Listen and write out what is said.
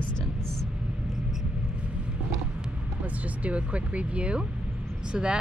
Distance. Let's just do a quick review. So that